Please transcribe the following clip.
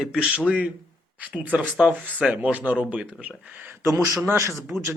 Пішли, штуцер встав, все, можна робити вже. Тому що наше збудження.